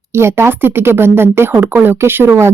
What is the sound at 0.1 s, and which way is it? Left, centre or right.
Speech, right.